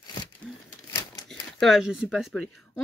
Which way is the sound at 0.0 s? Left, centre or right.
Centre.